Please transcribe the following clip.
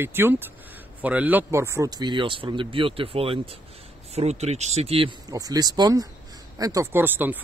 Stay tuned for a lot more fruit videos from the beautiful and fruit-rich city of Lisbon. And of course, don't